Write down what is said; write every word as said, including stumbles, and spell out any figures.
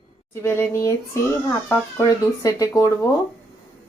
বেলে নিয়েছি, half half করে দু সেটে করব।